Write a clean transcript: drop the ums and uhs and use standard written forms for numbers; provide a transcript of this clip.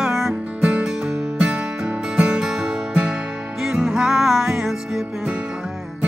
Getting high and skipping class.